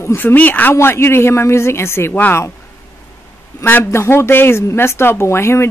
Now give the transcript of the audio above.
For me, I want you to hear my music and say, wow, the whole day is messed up, but when I hear